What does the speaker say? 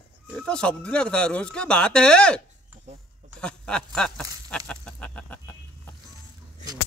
ଏ ତ ସବୁଦିନିଆ କଥା, रोज के बात है।